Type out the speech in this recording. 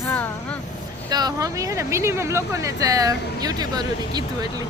હા. તો હમી હે ને મિનિમમ લોકોને જ યુટ્યુબરોને કીધું એટલે.